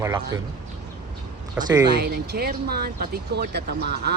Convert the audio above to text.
Malaki, no? Kasi Pati bahay ng chairman, pati court, tatamaan.